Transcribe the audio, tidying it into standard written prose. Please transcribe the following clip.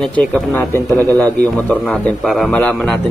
Na-check up natin talaga lagi yung motor natin para malaman natin.